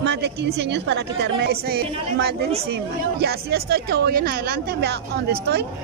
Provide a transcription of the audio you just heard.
Más de 15 años para quitarme ese mal de encima. Y así estoy, que voy en adelante, vea dónde estoy.